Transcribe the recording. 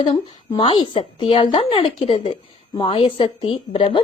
மாய சக்தியால் தான் நடக்கிறது. மாய சக்தி.